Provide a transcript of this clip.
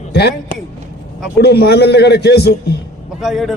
Tank అప్పుడు మా మీద కూడా కేసు ఒక 7.